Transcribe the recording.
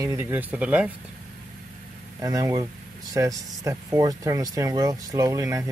Degrees to the left, and then we'll says step 4, turn the steering wheel slowly 90